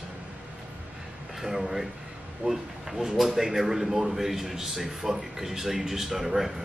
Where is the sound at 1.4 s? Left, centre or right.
Centre.